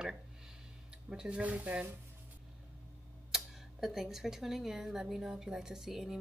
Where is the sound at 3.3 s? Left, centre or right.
Centre.